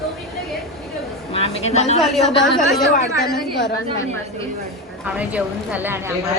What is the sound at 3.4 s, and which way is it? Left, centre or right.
Speech, left.